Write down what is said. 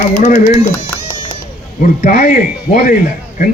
உணர வேண்டும். ஒரு தாயை போதையில.